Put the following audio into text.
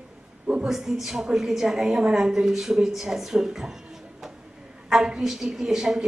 উপস্থিত সকলকে জানাই আমার আন্তরিক শুভেচ্ছা, শ্রদ্ধা। আর কৃষ্টি ক্রিয়েশনকে।